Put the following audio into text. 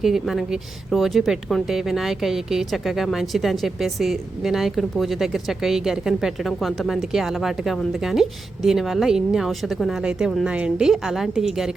మనకి రోజు పెట్టుకుంటే వినాయకయ్యకి చక్కగా మంచిది అని చెప్పేసి వినాయకుని పూజ దగ్గర చక్కగా ఈ గరికను పెట్టడం కొంతమందికి అలవాటుగా ఉంది. కానీ దీనివల్ల ఇన్ని ఔషధ గుణాలు అయితే ఉన్నాయండి. అలాంటి ఈ గరిక.